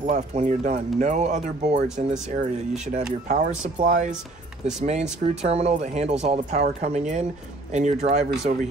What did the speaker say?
Left when you're done. No other boards in this area. You should have your power supplies, this main screw terminal that handles all the power coming in, and your drivers over here.